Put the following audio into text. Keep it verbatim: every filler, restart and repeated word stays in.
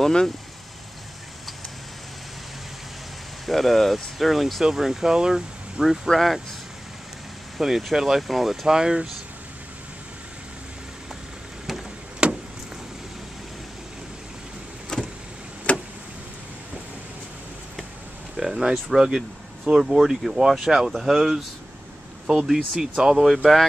Element. Got a sterling silver in color, roof racks, plenty of tread life on all the tires. Got a nice rugged floorboard you can wash out with a hose. Fold these seats all the way back.